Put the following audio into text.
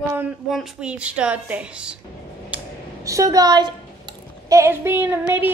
Once we've stirred this. So guys, it has been maybe